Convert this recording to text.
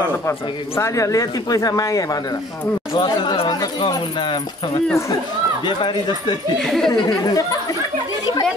गर्नुपर्छ। सालीहरूले यति पैसा मागे भनेर। 10,000 भन्दा कम हुन्न, व्यापारी जस्तै।